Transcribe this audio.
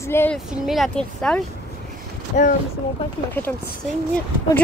Je voulais filmer l'atterrissage. C'est mon père qui m'a fait un petit signe. Donc,